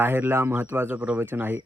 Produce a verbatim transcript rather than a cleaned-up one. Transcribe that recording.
बाहेरला महत्त्वाचं प्रवचन आहे.